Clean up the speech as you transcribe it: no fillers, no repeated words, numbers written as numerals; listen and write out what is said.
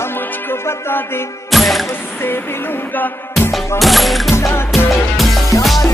मुझको बता दे, मैं उससे मिलूंगा, एक बार मिला दे।